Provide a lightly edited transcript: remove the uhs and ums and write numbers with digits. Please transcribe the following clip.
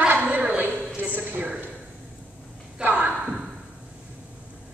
Had literally disappeared. Gone.